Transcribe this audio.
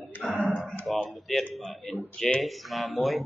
form មួយទៀតបាទ int j ស្មើ1។